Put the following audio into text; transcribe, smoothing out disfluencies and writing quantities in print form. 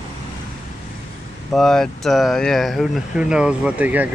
But yeah, who knows what they got.